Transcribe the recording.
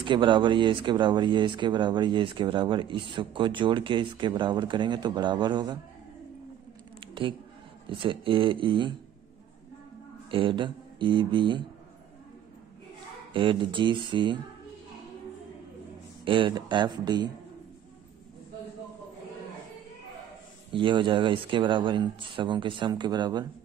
इसके बराबर ये, इसके बराबर ये, इसके बराबर ये, इसके बराबर, इस सबको जोड़ के इसके बराबर करेंगे तो बराबर होगा। ठीक, जैसे AE add EB add GC add FD, ये हो जाएगा इसके बराबर, इन सबों के सम के बराबर।